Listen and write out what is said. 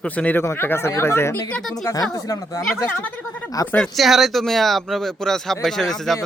করছেন এরকম একটা গাছের গোড়ায় যায়। নেগেটিভ কোনো কাজ করতেছিলাম না তো, আমরা জাস্ট আপনার চেহারাই তো মেয়া আপনার পুরো ছাপ বাইসে রয়েছে যে।